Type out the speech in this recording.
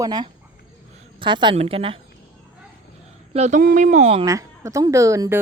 นะ ขาสั่นเหมือนกันนะ เราต้องไม่มองนะ เราต้องเดินเดิน